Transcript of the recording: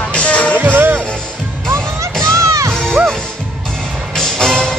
Look at this. Woo!